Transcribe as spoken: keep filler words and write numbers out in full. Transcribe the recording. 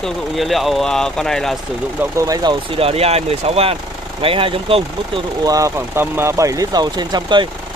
Tiêu thụ nhiên liệu con này là sử dụng động cơ máy dầu xê đê i mười sáu van, máy hai chấm không, mức tiêu thụ khoảng tầm bảy lít dầu trên trăm cây.